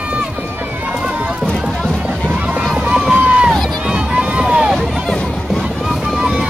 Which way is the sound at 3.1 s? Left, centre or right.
Right.